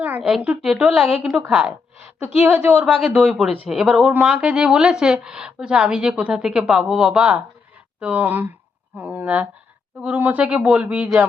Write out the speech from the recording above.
একটু টেটো লাগে কিন্তু খায়। তো কী হয়েছে, ওর ভাগে দই পড়েছে। এবার ওর মাকে যে বলেছে, বলছে আমি যে কোথা থেকে পাবো বাবা, তো গুরুমশাইকে বলবি যে।